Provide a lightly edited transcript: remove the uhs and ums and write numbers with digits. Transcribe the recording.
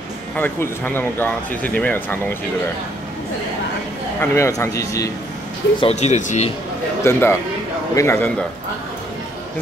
他的裤子穿那么高，其实里面有藏东西，对不对？它里面有藏鸡鸡，手机的机，真的，我跟你讲真的。